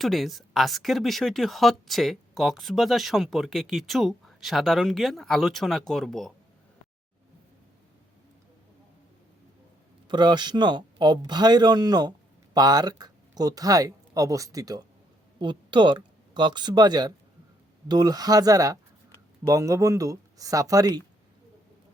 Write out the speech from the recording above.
Students, আজকের বিষয়টি হচ্ছে কক্সবাজার সম্পর্কে কিছু সাধারণ জ্ঞান আলোচনা করব। প্রশ্ন, অভয়ারণ্য পার্ক কোথায় অবস্থিত? উত্তর, কক্সবাজার ডুলাহাজারা বঙ্গবন্ধু সাফারি।